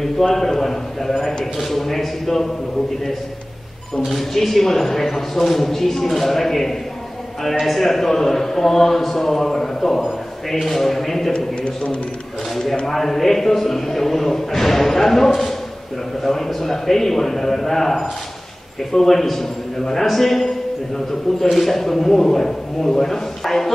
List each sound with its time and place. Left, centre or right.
0.2 s a man's voice: centre
4.1 s a man's voice: centre
11.3 s a man's voice: left
12.8 s a man's voice: centre